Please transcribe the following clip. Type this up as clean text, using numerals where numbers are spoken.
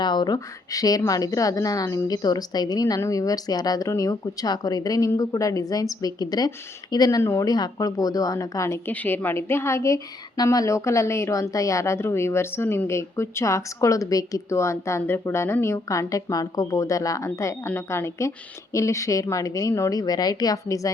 ಅವರು ಶೇರ್ ಮಾಡಿದರು. ಅದನ್ನು ನಾನು ನಿಮಗೆ ತೋರಿಸ್ತಾ ಇದ್ದೀನಿ. ನಾನು ವ್ಯೂವರ್ಸ್ ಯಾರಾದರೂ ನೀವು ಕುಚ್ಚು ಹಾಕೋರಿದ್ದರೆ, ನಿಮಗೂ ಕೂಡ ಡಿಸೈನ್ಸ್ ಬೇಕಿದ್ದರೆ ಇದನ್ನು ನೋಡಿ ಹಾಕ್ಕೊಳ್ಬೋದು ಅನ್ನೋ ಕಾರಣಕ್ಕೆ ಶೇರ್ ಮಾಡಿದ್ದೆ. ಹಾಗೆ ನಮ್ಮ ಲೋಕಲಲ್ಲೇ ಇರುವಂಥ ಯಾರಾದರೂ ವ್ಯೂವರ್ಸು ನಿಮಗೆ ಕುಚ್ಚು ಹಾಕ್ಸ್ಕೊಳ್ಳೋದು ಬೇಕಿತ್ತು ಅಂತ ಅಂದರೆ ಕೂಡ ನೀವು ಕಾಂಟ್ಯಾಕ್ಟ್ ಮಾಡ್ಕೋಬೋದಲ್ಲ ಅಂತ ಅನ್ನೋ ಕಾರಣಕ್ಕೆ ಇಲ್ಲಿ ಶೇರ್ ಮಾಡಿದ್ದೀನಿ. ನೋಡಿ, variety of design.